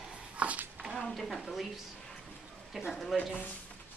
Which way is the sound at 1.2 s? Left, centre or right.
Centre.